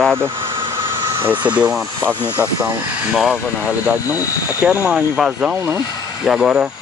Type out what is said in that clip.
Recebeu uma pavimentação nova, na realidade não, aqui era uma invasão, né? E agora.